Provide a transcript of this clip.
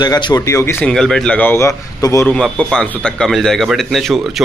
जगह छोटी होगी, सिंगल बेड लगा होगा, तो वो रूम आपको 500 तक का मिल जाएगा। बट इतने